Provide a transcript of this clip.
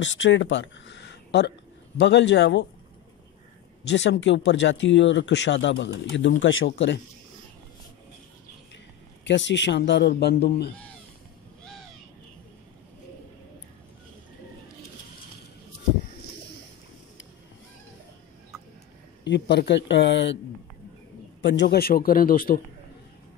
Straight पर, और बगल जो है वो जिस्म के ऊपर जाती हुई और कुशादा बगल। ये दुम का शौक करें, कैसी शानदार और बंद दुम है। ये पर का पंजों का शौक करें दोस्तों।